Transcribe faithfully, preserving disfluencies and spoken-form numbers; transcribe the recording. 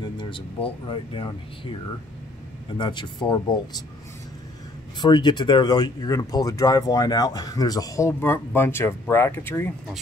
Then there's a bolt right down here, and that's your four bolts. Before you get to there though, you're gonna pull the drive line out. There's a whole bunch of bracketry. I'll